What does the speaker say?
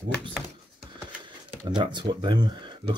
Whoops. And that's what them look